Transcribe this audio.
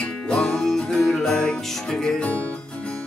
One who likes to give.